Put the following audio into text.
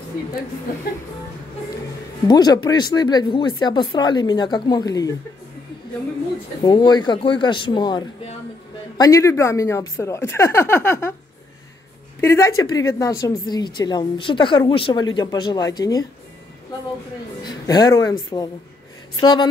Всі так знають. Боже, пришли, блядь, в гости, обосрали меня как могли. Да мы молча. Ой, какой кошмар. Любя мы тебя. Они любя меня обсирают. Передайте привет нашим зрителям. Что-то хорошего людям пожелайте, не? Слава Україні! Героям слава. Слава.